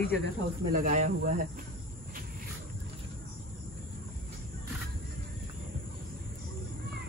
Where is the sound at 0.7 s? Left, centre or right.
Right.